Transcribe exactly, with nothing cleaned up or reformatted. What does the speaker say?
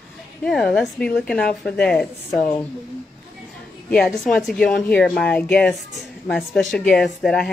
Yeah, let's be looking out for that. So, yeah, I just wanted to get on here, my guest, my special guest that I have.